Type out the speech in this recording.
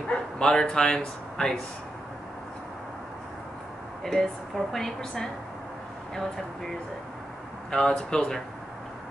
Modern Times Ice. It is 4.8%. And what type of beer is it? It's a Pilsner.